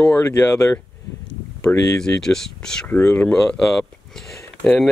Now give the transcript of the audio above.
Door together. Pretty easy, just screw them up. And